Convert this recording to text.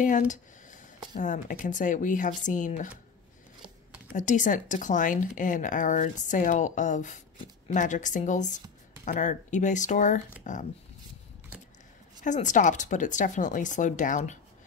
And I can say we have seen a decent decline in our sale of Magic singles on our eBay store. Hasn't stopped, but it's definitely slowed down.